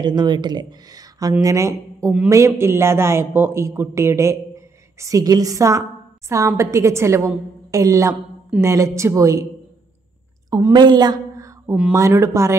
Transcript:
വീട്ടിൽ. അങ്ങനെ ഉമ്മയും ഇല്ലാതായപ്പോൾ ഈ കുട്ടിയുടെ ചികിത്സ, സാമ്പത്തിക ചെലവും എല്ലാം നിലച്ചുപോയി. ഉമ്മയില്ല, ഉമ്മാനോട്.